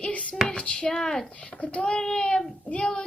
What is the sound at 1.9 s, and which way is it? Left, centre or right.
Speech, centre.